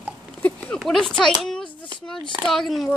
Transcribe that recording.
What if Titan was the smartest dog in the world?